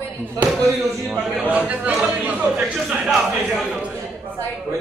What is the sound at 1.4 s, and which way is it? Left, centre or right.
A man's voice, centre.